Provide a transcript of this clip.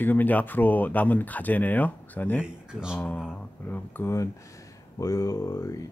지금 이제 앞으로 남은 과제네요, 목사님. 예, 그렇습니다. 그럼 뭐.